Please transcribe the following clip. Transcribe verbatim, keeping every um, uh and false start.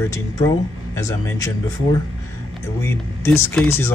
thirteen Pro, as I mentioned before. We this case is